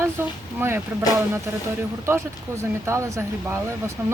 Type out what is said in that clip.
Ми прибрали на території гуртожитку, замітали, загрібали. В основному.